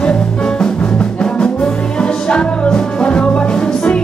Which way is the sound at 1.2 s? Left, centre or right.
Centre.